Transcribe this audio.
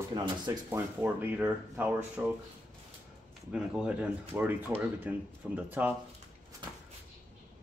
Working on a 6.4 liter Powerstroke. We're gonna go ahead and we already tore everything from the top.